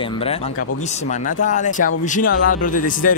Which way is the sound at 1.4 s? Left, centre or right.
Left.